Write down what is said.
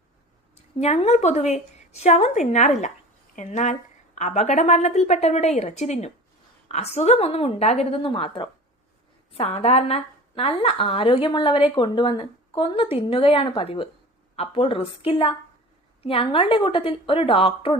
ഞങ്ങൾ പൊതുവെ ശവം തിന്നാറില്ല. എന്നാൽ അപകട മരണത്തിൽപ്പെട്ടവരുടെ ഇറച്ചി തിന്നും. അസുഖമൊന്നും ഉണ്ടാകരുതെന്ന് മാത്രം. സാധാരണ നല്ല ആരോഗ്യമുള്ളവരെ കൊണ്ടുവന്ന് കൊന്നു തിന്നുകയാണ് പതിവ്. അപ്പോൾ റിസ്ക് ഇല്ല. ഞങ്ങളുടെ കൂട്ടത്തിൽ ഒരു ഡോക്ടറുണ്ട്.